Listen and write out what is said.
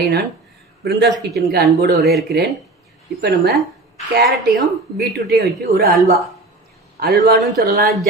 நான் பிருந்தாஸ் கிச்சனுக்கு அன்போடு வரவேற்கிறேன். இப்போ நம்ம கேரட்டையும் பீட்ரூட்டையும் வச்சு ஒரு அல்வான்னு சொல்லலாம்,